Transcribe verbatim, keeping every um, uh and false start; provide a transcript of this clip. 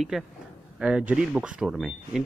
ठीक है, Jarir book store में। इन।